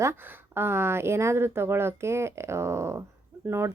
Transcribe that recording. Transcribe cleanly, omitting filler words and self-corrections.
ಏನಾದರೂ ತೊಗೊಳೋಕ್ಕೆ.